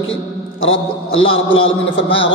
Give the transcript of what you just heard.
की। अल्लाह रब्बुल आलमीन ने फरमाया।